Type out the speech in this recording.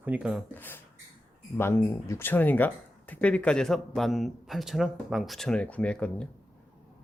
보니까 16,000원인가? 택배비까지 해서 18,000원, 19,000원에 구매했거든요.